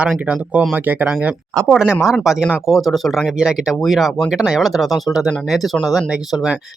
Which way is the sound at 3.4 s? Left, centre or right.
Centre.